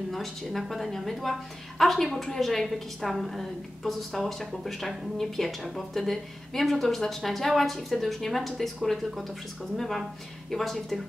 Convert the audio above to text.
Czynność nakładania mydła, aż nie poczuję, że w jakichś tam pozostałościach po pryszczach mnie piecze, bo wtedy wiem, że to już zaczyna działać i wtedy już nie męczę tej skóry, tylko to wszystko zmywam i właśnie w tych